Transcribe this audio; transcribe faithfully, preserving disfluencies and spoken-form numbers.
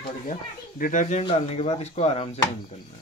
पड़ गया। डिटर्जेंट डालने के बाद इसको आराम से बंद करना है।